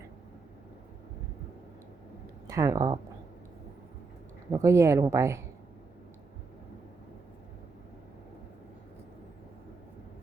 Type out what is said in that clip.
ทางออก แล้วก็แย่ลงไป